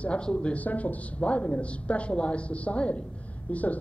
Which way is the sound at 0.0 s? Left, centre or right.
Left.